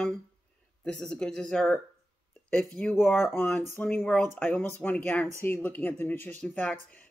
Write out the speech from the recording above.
This is a good dessert. If you are on Slimming World, I almost want to guarantee, looking at the nutrition facts,